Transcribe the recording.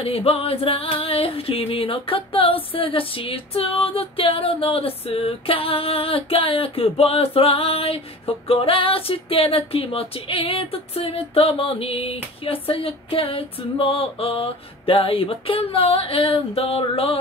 Boys Life 君のことを探し続けるのです。輝く Boys Life 誇らしげな気持ち一つともに、さやかいつも大化けのエンドロ。